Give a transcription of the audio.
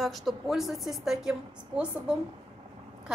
Так что пользуйтесь таким способом.